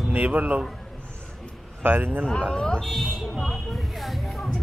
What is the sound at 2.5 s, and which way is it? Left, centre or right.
Speech, centre.